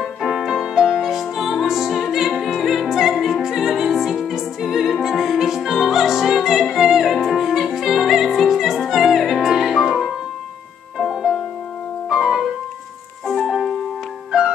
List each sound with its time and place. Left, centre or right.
0.0 s music: centre
11.0 s music: centre
12.1 s keyboard: centre
13.3 s music: centre
14.3 s music: centre